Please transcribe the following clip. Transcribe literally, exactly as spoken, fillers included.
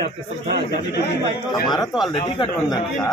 हमारा तो ऑलरेडी गठबंधन था।